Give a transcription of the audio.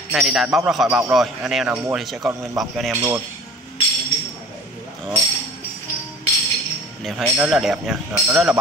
Này thì Đạt bóc ra khỏi bọc rồi, anh em nào mua thì sẽ còn nguyên bọc cho anh em luôn. Đó. Anh em thấy rất là đẹp nha, nó rất là.